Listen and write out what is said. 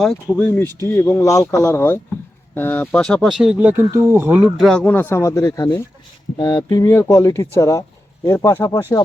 হয়, খুবই মিষ্টি এবং লাল কালার হয়। পাশাপাশি এগুলো কিন্তু হলুদ ড্রাগন আছে আমাদের এখানে, প্রিমিয়ার কোয়ালিটির চারা। এর পাশাপাশি।